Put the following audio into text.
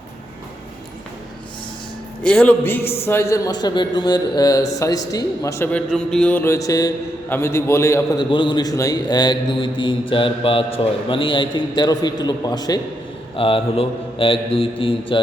এ হলো বিগ সাইজের মাস্টার বেডরুমের সাইজটি। মাস্টার বেডরুমটিও রয়েছে, আমি যদি বলে আপনাদের গুনে গুনে শোনাই, 1 2 3 4 5 6, মানে I think 13 fit হলো পাশে, আর হলো 1 2 3 4।